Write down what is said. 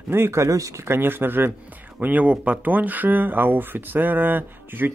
Ну и колесики, конечно же, у него потоньше, а у офицера чуть-чуть.